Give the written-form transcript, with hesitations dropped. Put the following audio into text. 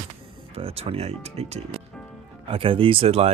For 28.80. Okay, these are